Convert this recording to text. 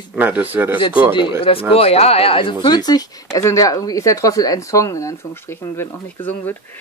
Na, das ist ja der Score. Dieser CD. Oder Score, ja, also 40, also der irgendwie ist ja trotzdem ein Song, in Anführungsstrichen, wenn auch nicht gesungen wird.